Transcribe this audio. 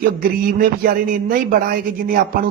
کہ اوہ غریب نے وچارے نے اینا ہی بڑا ہے کہ جیہنے آپاں نوں۔